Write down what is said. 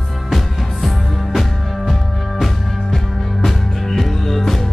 And your love.